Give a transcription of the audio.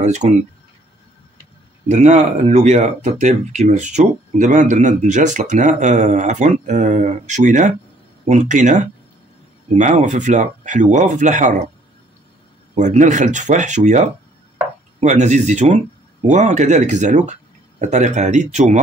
غادي تكون درنا اللوبيا تطيب كما شفتوا، ودابا درنا الدنجال سلقناه، عفوا شويناه ونقيناه، ومعاه فلفله حلوة وفلفله حارة، وعندنا الخل التفاح شوية، وعندنا زيت الزيتون، وكذلك الزعلوك. الطريقة هذه الثومه.